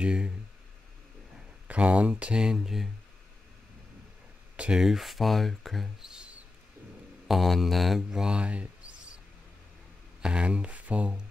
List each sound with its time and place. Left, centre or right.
0.0 s speech: centre
1.7 s speech: centre
4.6 s speech: centre
7.2 s speech: centre
10.2 s speech: centre